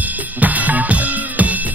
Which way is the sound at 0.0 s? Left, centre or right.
Right.